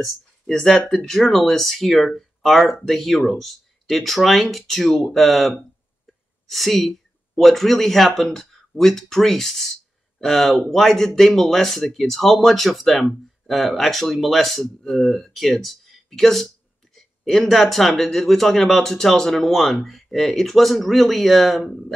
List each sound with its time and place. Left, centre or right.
0.0 s speech: centre